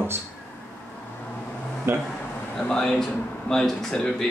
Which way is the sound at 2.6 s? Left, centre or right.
Centre.